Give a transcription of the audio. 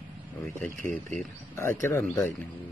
អូយចេញខៀវទៀតអាចច្រើនបន្តិច។